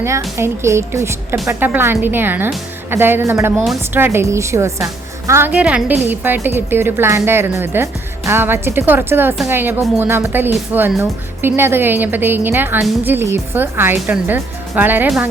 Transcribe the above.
എനിക്ക് ഏറ്റവും ഇഷ്ടപ്പെട്ട പ്ലാന്റിനെയാണ്, അതായത് നമ്മുടെ മോൺസ്ട്ര ഡെലീഷ്യോസ. ആകെ 2 ലീഫായിട്ട് കിട്ടിയ ഒരു പ്ലാന്റായിരുന്നു ഇത്. വച്ചിട്ട് കുറച്ച് ദിവസം കഴിഞ്ഞപ്പോൾ മൂന്നാമത്തെ ലീഫ് വന്നു. പിന്നെ അത് കഴിഞ്ഞപ്പോഴത്തേ ഇങ്ങനെ 5 ലീഫ് ആയിട്ടുണ്ട്. വളരെ.